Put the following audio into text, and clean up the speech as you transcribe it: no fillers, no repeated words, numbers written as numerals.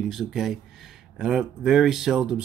Okay, I very seldom